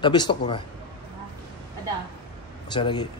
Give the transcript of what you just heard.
Habis stok kah? Ada. Masih ada lagi.